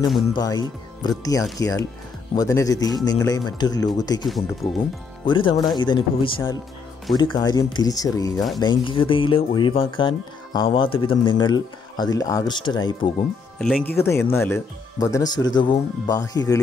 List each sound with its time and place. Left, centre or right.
0.3 s speech: centre
4.3 s speech: centre
5.2 s speech: centre
13.6 s speech: centre